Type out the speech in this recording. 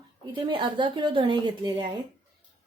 इथे मी अर्धा किलो धणे घेतलेले आहेत.